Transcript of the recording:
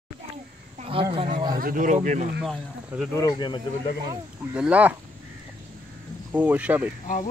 هذا دوره وقيمة، هذا دوره وقيمة جبل لقمة. عبد الله هو الشبي.